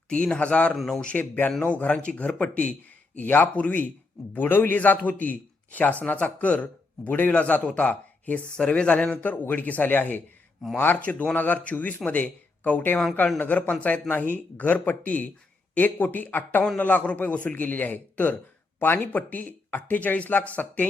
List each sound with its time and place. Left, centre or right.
0.1 s speech: left
0.9 s a man's voice: centre
1.6 s speech: left
3.2 s a man's voice: left
8.5 s speech: centre
9.2 s a man's voice: left